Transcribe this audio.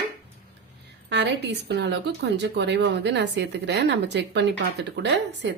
அரை டீஸ்பூன் அளவுக்கு கொஞ்சம் குறைவாக வந்து நான் சேர்த்துக்கிறேன். நம்ம செக் பண்ணி பார்த்துட்டு கூட.